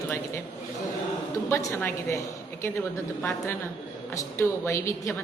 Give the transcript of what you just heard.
ಆಗಿದೆ, ತುಂಬ ಚೆನ್ನಾಗಿದೆ. ಯಾಕೆಂದರೆ ಒಂದೊಂದು ಪಾತ್ರನ ಅಷ್ಟು ವೈವಿಧ್ಯ.